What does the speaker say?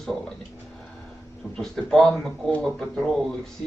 Тобто Степан, Микола, Петро, Олексій.